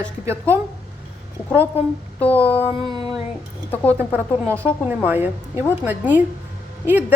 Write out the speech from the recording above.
Кип'ятком, укропом, то такого температурного шоку немає. І от на дні. І